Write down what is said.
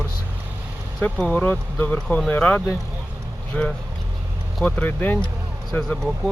Це поворот до Верховної Ради. Вже котрий день все заблоковано.